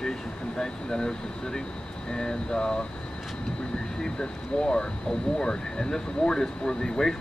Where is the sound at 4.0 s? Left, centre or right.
Centre.